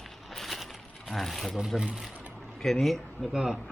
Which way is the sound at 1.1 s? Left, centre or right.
Centre.